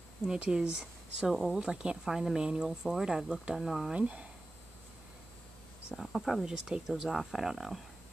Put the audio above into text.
And it is so old I can't find the manual for it. I've looked online. So I'll probably just take those off. I don't know.